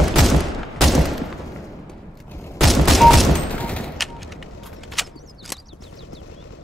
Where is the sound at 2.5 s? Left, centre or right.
Centre.